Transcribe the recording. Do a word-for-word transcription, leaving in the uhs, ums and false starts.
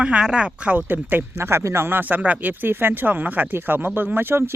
มหาราบเข้าเต็มๆนะคะพี่น้องเนาะสำหรับ FC แฟนช่องเนาะคะที่เขามาเบิ่งมาชม